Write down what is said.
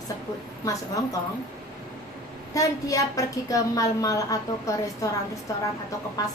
Tersebut masuk Hong Kong dan dia pergi ke mal-mal atau ke restoran-restoran atau ke pasar.